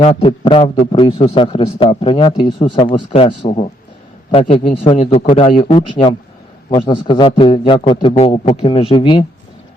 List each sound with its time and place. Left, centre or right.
0.0 s a man's voice: left